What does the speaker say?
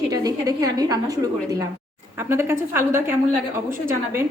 সেটা দেখে দেখে আমি রান্না শুরু করে দিলাম। আপনাদের কাছে ফালুদা কেমন লাগে অবশ্যই জানাবেন।